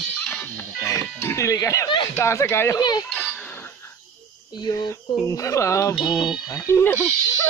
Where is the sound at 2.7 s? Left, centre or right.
Left.